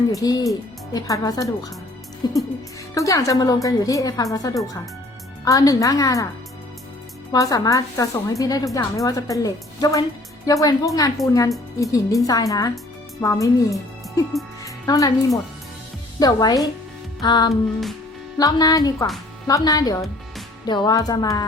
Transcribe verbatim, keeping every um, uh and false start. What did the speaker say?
อยู่ที่เอพัทวัสดุค่ะ ทุกอย่างจะมารวมกันอยู่ที่เอพัทวัสดุค่ะ อ่าหนึ่งหน้างานอะ วาวสามารถจะส่งให้พี่ได้ทุกอย่างไม่ว่าจะเป็นเหล็ก ยกเว้น ยกเว้นพวกงานปูนงานอิฐหินดินทรายนะวาวไม่มี นอกนั้นมีหมด เดี๋ยวไว้อืมรอบหน้าดีกว่า รอบหน้าเดี๋ยว เดี๋ยววาวจะมา